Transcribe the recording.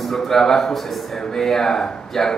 Nuestro trabajo se vea ya.